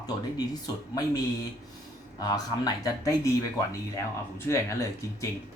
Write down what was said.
โจทย์ได้ดีที่สุดไม่มี คำไหนจะได้ดีไปกว่านี้แล้วผมเชื่ออย่างนั้นเลยจริงๆ